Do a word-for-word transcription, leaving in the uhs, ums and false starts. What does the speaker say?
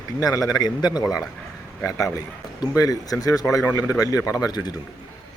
തിന്നാനല്ല, നിനക്ക് എന്തെണ്ണം കൊള്ളാടാ വേട്ടാവളി. തുമ്പയിൽ saint Xavier's college ഗ്രൗണ്ടിൽ ഇവന്റെ ഒരു വലിയൊരു പടം വരച്ച് വെച്ചിട്ടുണ്ട്.